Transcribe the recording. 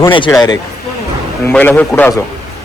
घेऊन यायची डायरेक्ट मुंबईला असो, कुठं असो.